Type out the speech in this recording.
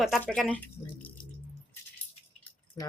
ตัดไปกันนะ